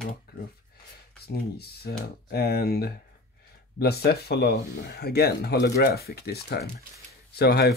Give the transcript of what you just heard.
Rockruff, Sneasel, and Blacephalon again, holographic this time. So I have